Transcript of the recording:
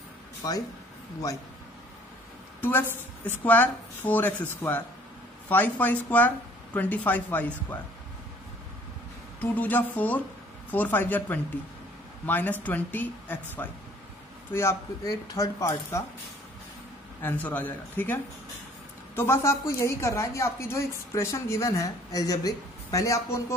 5y, 2x square 4x square, 5y square 25y square, 2 2 जा 4, 4 5 जा 20, minus 20xy। तो ये आपके थर्ड पार्ट का आंसर आ जाएगा, ठीक है। तो बस आपको यही करना है कि आपकी जो एक्सप्रेशन गिवन है एल्जेब्रिक, पहले आपको उनको।